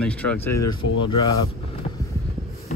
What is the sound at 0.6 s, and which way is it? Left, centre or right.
Speech, left.